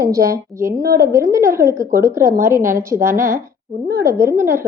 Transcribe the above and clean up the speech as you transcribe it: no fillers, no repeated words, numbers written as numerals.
செஞ்சேன்? என்னோட விருந்தினர்களுக்கு கொடுக்குற மாதிரி நினச்சி தானே உன்னோட விருந்தினர்கள்.